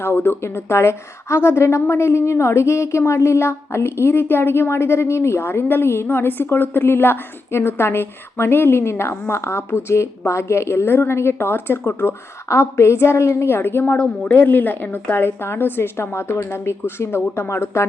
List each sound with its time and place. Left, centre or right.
0.0 s a woman's voice: left
13.9 s a woman's voice: left